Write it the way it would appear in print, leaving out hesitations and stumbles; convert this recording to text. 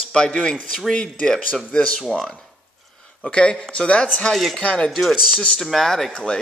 By doing 3 dips of this one. Okay, so that's how you kind of do it systematically.